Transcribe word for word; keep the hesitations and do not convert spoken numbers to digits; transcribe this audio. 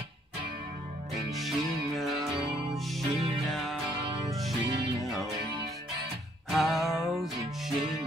And she knows, she knows, she knows. Hoes and she